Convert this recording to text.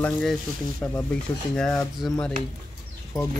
लंगे shooting पे, भाभी की शूटिंग है आज हमारी। होगी।